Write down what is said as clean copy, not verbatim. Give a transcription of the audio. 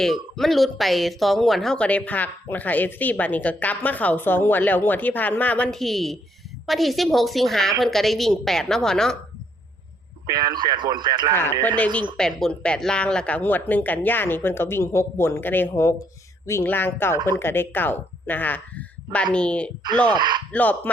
มันหลุดไปสองงวด เฮาก็ได้พักนะคะ เอฟซี บัดนี้ก็กลับมาเข้าสองงวดแล้ว งวดที่ผ่านมาวันที่ 16 สิงหาเพิ่นก็ได้วิ่ง 8 เนาะพ่อเนาะ แม่น 8 บน 8 ล่าง ค่ะ เด้ เพิ่นได้วิ่ง 8 บน 8 ล่าง แล้วก็งวด 1 กันยานี่เพิ่นก็วิ่ง 6 บนก็ได้ 6 วิ่งล่าง 9 เพิ่นก็ได้ 9 นะคะ บัดนี้รอบให